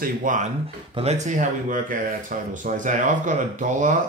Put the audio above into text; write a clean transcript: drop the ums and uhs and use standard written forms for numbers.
See one, but let's see how we work out our total. So Isaiah, I've got $1.